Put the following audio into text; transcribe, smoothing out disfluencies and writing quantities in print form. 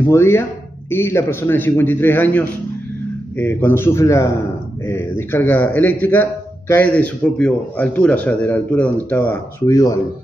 Mismo día, y la persona de 53 años, cuando sufre la descarga eléctrica, cae de su propia altura, o sea, de la altura donde estaba subido al